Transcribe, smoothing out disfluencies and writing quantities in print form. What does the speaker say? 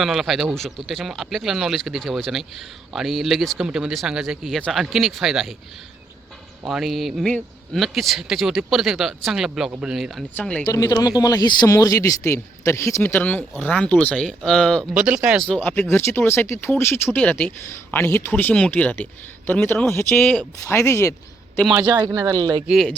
जणांना फायदा होऊ शकतो. त्याच्यामुळे आपल्याकडे नॉलेज कधी ठेवायचं नाही आणि लगेच कमिटीमध्ये सांगायचं आहे की याचा आणखीन एक फायदा आहे आणि मी नक्कीच त्याच्यावरती परत एकदा चांगला ब्लॉग बनवेल आणि चांगला. तर मित्रांनो, तुम्हाला ही समोर जी दिसते तर हीच मित्रांनो रान तुळस आहे. बदल काय असतो, आपली घरची तुळस आहे ती थोडीशी छोटी राहते आणि ही थोडीशी मोठी राहते. तर मित्रांनो, ह्याचे फायदे जे आहेत ते माझ्या ऐकण्यात आलेलं आहे की.